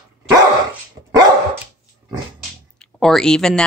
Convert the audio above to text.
Or even that